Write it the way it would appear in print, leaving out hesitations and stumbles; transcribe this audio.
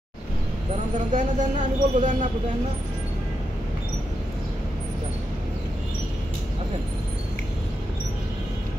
দাঁড়ান দাঁড়ান, দেন না দেন না, আমি বলবো দেন না, আপনি দেন না। আসেন।